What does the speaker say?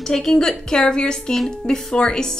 Taking good care of your skin before it's